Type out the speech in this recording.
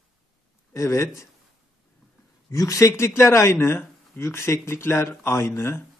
Evet. Yükseklikler aynı. Yükseklikler aynı.